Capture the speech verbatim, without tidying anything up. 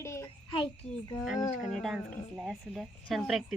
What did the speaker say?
हाय की ग. अनुष्काने डान्स घेतलाय, असू द्या, छान प्रॅक्टिस.